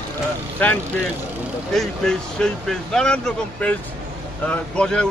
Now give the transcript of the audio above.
Fan page, এই page, সেই page, নানান রকম পেজ গজায়।